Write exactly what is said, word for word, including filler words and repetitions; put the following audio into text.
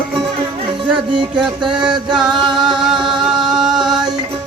যেদিকেতে যাই।